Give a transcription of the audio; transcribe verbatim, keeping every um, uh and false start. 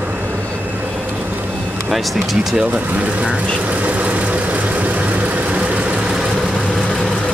Nicely detailed at the undercarriage.